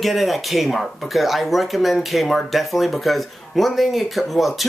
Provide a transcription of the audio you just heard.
Get it at Kmart, because I recommend Kmart definitely, because one thing, two